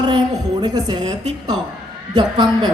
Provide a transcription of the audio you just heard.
แรงโอ้โหในกระแส TikTok อยากฟังแบบ